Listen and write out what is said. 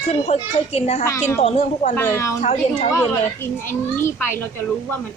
ขึ้นค่อยกินนะคะ กินต่อเนื่องทุกวันเลย เช้าเย็นเช้าเย็นเลย กินไอ้นี่ไปเราจะรู้ว่ามัน